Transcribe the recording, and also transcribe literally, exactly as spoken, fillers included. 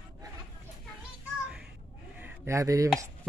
Ya, jadi.